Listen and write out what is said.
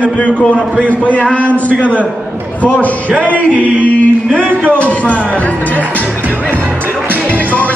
The blue corner, please put your hands together for Shady Nicholson.